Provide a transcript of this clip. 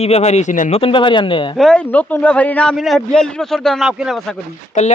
কি ব্যাপারী হইছি না নতুন ব্যাপারী আননে? এই নতুন ব্যাপারী না, আমি না 42 বছর ধরে নাও কেনা বেচা করি। তাহলে।